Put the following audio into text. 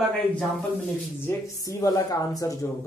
का एग्जाम्पल में लिख लीजिए, सी वाला का आंसर जो होगा।